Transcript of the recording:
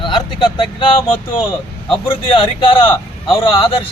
ಆರ್ಥಿಕ ತಜ್ಞ ಮತ್ತು ಅಭಿವೃದ್ಧಿಯ ಹರಿಕಾರ ಅವರ ಆದರ್ಶ.